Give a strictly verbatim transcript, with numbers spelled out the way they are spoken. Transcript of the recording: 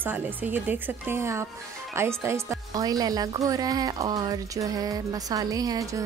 मसाले से। ये देख सकते हैं आप, आहिस्ता आहिस्ता ऑयल अलग हो रहा है और जो है मसाले हैं जो।